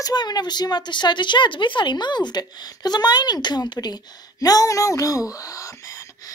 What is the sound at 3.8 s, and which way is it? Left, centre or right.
Speech, left.